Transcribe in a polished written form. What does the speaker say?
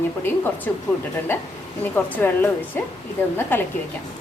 മഞ്ഞപ്പൊടിയും കുറച്ച് ഉപ്പും ഇട്ടിട്ടുണ്ട്. ഇനി കുറച്ച് വെള്ളം ഒഴിച്ച് ഇതൊന്ന് കലക്കി വയ്ക്കാം.